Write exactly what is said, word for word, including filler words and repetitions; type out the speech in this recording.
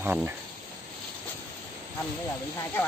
Hành. Anh bây giờ bị hai cái.